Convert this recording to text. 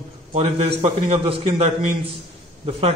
Or if there is puckering of the skin, that means the fracture.